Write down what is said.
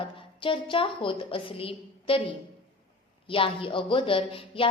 चर्चा होत असली तरी याही अगोदर या.